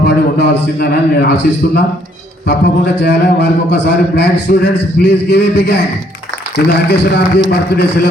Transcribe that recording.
పడి ఉండవలసిందని నేను ఆశిస్తున్నా. తప్పకుండా చేయాలి. వారికి ఒకసారి blind students, please give a big hand in the occasion of the birthday.